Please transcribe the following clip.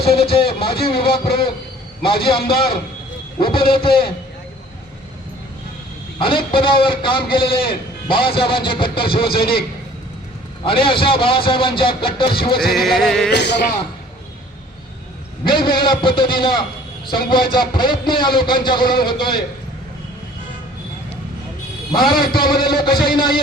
सेनेचे माजी विभाग प्रमुख, माजी आमदार, उपनेते, अनेक पदावर काम केलेले बाळासाहेबांचे कट्टर शिवसैनिक आणि अशा बाळासाहेबांच्या कट्टर शिवसैनिकाला वेगवेगळ्या पद्धतीनं संपवायचा प्रयत्न या लोकांच्याकडून होतोय. महाराष्ट्रामध्ये लोकशाही नाही.